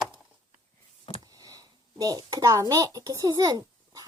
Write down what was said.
네, 그 다음에 이렇게 셋은.